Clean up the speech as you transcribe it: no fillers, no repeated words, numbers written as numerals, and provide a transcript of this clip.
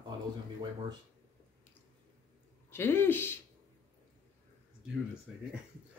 I thought it was going to be way worse. Jeez. Give it a second.